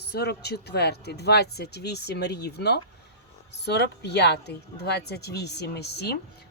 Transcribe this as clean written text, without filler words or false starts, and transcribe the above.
44 28 рівно, 45 28,7.